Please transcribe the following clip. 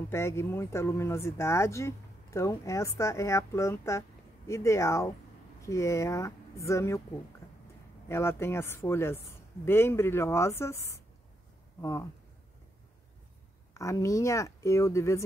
Pegue muita luminosidade. Então, esta é a planta ideal, que é a Zamioculca. Ela tem as folhas bem brilhosas, ó. A minha, eu de vez